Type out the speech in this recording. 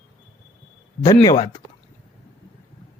धन्यवाद.